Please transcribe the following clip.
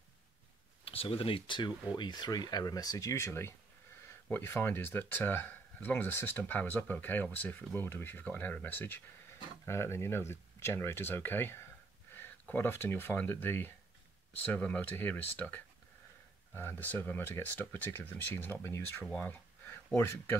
So with an E2 or E3 error message, usually what you find is that as long as the system powers up okay, obviously if it will do if you've got an error message, then you know the generator's okay. Quite often you'll find that the servo motor here is stuck, and the servo motor gets stuck particularly if the machine's not been used for a while, or if it